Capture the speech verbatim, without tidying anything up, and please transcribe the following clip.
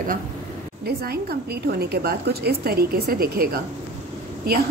Design complete होने के बाद कुछ इस तरीके से दिखेगा। यहाँ।